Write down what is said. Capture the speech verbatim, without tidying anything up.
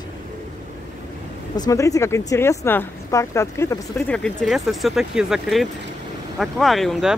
Посмотрите, как интересно, парк-то открыт, а посмотрите, как интересно все-таки закрыт аквариум, да?